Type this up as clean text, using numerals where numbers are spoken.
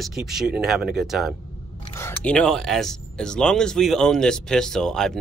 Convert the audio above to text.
Just keep shooting and having a good time. You know, as long as we've owned this pistol, I've